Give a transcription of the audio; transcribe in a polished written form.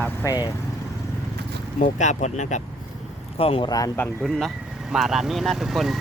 าแฟ โมกาพอตนะครับ ของร้านบังดุนเนาะมาร้านนี้นะทุกคน.